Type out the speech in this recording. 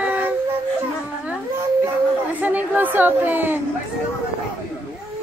Asan yung close open?